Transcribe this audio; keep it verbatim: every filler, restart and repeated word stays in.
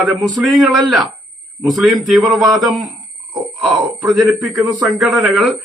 മുസ്ലിങ്ങളല്ല, മുസ്ലിം തീവ്രവാദം പ്രചരിപ്പിക്കുന്ന സംഘടനകൾ.